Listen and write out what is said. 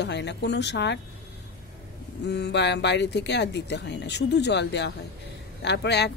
হয় না, কোনো সার বাইরে থেকে আর দিতে হয় না, শুধু জল দেওয়া হয়। তারপরে এক